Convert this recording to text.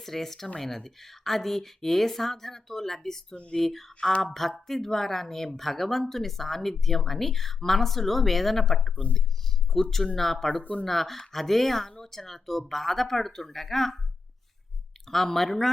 శ్రేష్టమైనది. అది ఏ సాధనతో లభిస్తుంది? ఆ భక్తి ద్వారానే భగవంతుని సాన్నిధ్యం అని మనసులో వేదన పట్టుకుంది. కూర్చున్నా పడుకున్నా అదే ఆలోచనలతో బాధపడుతుండగా ఆ మరునాడు.